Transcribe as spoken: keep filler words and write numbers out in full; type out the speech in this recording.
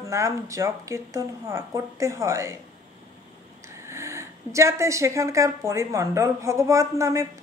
নাম জপ কীর্তন করতে হয়, যাতে সেখানকার পরিমণ্ডল ভগবত নামে।